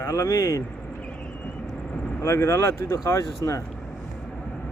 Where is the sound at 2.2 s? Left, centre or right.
Left.